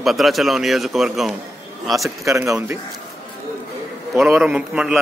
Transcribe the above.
భద్రాచలం నియోజకవర్గం ఆసక్తికరంగా ఉంది. పోలవరం ముంపు మండలాల.